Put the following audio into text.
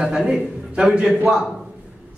Ane. Sa ve dir kwa?